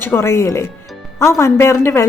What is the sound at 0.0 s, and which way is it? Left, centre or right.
Speech, left.